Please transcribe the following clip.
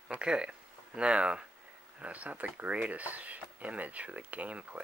Okay, now, it's not the greatest image for the gameplay.